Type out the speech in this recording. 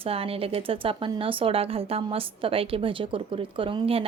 आणि लगेचच आपण न सोडा घालता मस्तपैकी भजे कुरकुरीत करून घेणार.